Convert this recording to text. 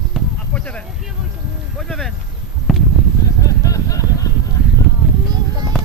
A pojďte ven. Pojďme ven.